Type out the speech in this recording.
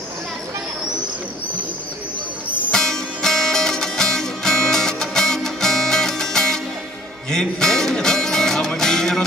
Неведом мир.